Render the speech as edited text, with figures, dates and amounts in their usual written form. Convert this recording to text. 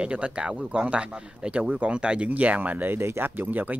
Cho tất cả quý con ta, để cho quý con ta vững vàng mà để áp dụng vào cái.